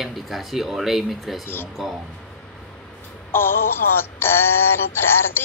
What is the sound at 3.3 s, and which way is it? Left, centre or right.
Synthetic singing, left.